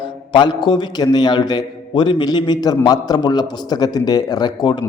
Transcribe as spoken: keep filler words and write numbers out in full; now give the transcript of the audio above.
പാൽക്കോവിക് എന്നയാളുടെ ഒരു മില്ലിമീറ്റർ മാത്രമുള്ള പുസ്തകത്തിന്റെ റെക്കോർഡ്.